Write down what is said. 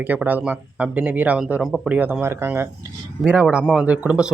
வைக்கக்கூடாதுமா அப்படின்னு வீரா வந்து ரொம்ப பிடிவாதமாக இருக்காங்க. வீராவோட அம்மா வந்து குடும்ப.